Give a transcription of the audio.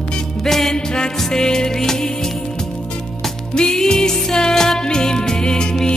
Ben trakseri, mi sap mi.